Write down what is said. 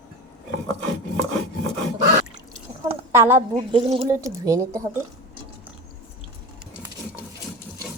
এখন টালা বুট বেগুনগুলো একটু ধুয়ে নিতে হবে।